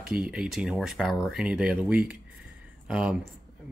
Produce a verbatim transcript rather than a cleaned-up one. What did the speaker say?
eighteen horsepower any day of the week. Um,